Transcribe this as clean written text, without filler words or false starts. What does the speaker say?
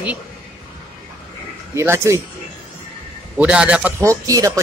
Gila cuy. Udah dapat hoki, dapat.